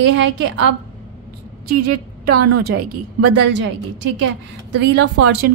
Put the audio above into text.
ये है कि अब चीज़ें टर्न हो जाएगी, बदल जाएगी, ठीक है। The wheel of Fortune.